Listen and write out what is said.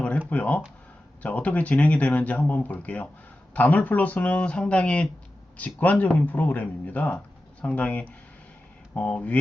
했고요. 자, 어떻게 진행이 되는지 한번 볼게요. 다놀 플러스는 상당히 직관적인 프로그램입니다. 상당히 위에